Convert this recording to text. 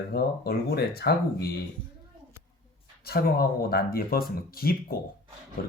그래서 얼굴에 자국이 착용하고 난 뒤에 벗으면 깊고.